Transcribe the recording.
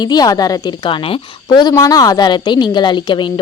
நிதி ஆதாரத்திற்கான போதுமான ஆதாரத்தை நீங்கள் அளிக்க வேண்டும்.